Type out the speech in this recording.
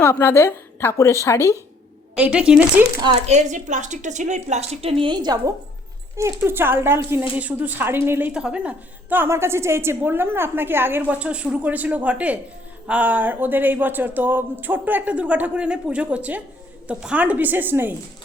আপনাদের ঠাকুরের শাড়ি এইটা কিনেছি, আর এর যে প্লাস্টিকটা ছিল এই প্লাস্টিকটা নিয়েই যাব। একটু চাল ডাল কিনেছি, শুধু শাড়ি নিলেই তো হবে না। তো আমার কাছে চেয়েছে, বললাম না আপনাকে আগের বছর শুরু করেছিল ঘটে, আর ওদের এই বছর তো ছোট্ট একটা দুর্গা ঠাকুর এনে পুজো করছে, তো ফান্ড বিশেষ নেই।